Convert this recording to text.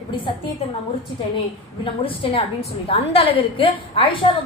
இப்படி சத்தியத்தை நான் முறிச்சிட்டேனே, இப்படி நான் முறிச்சிட்டேனே அப்படின்னு சொல்லிட்டு. அந்த அளவிற்கு ஆயிஷா.